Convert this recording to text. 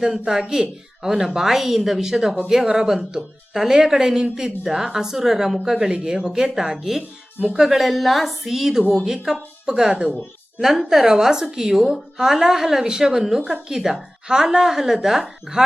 ದಂತಾಗಿ ಅವನ ಬಾಯಿಯಿಂದ ವಿಷದ ಹೊಗೆ ಹೊರಬಂತು. ತಲೆಯ ಕಡೆ ನಿಂತಿದ್ದ ಅಸುರರ ಮುಖಗಳಿಗೆ ಹೊಗೆ ತಾಗಿ ಮುಖಗಳೆಲ್ಲ ಸೀದು ಹೋಗಿ ಕಪ್ಪಗಾದವು. ನಂತರ ವಾಸುಕಿಯು ಹಾಲಾಹಲ ವಿಷವನ್ನು ಕಕ್ಕಿದ. ಹಾಲಾಹಲದ.